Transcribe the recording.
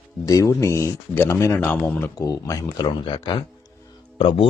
దేవుని ఘనమైన నామమునకు మహిమ కలుగును గాక. ప్రభు.